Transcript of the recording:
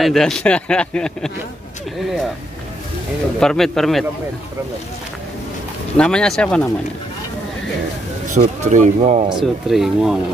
Ini ya. Ini permit. Namanya siapa namanya? Sutrimo. Sutrimo.